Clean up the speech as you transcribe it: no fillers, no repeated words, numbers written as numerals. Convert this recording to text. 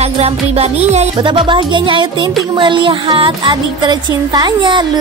Instagram pribadinya. Betapa bahagianya Ayu Ting Ting melihat adik tercintanya.